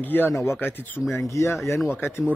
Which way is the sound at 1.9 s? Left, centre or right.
Left.